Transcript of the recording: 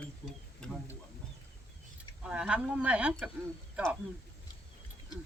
ทำงมไปนะจอบ